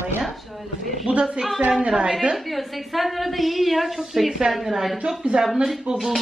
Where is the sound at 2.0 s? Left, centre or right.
Right.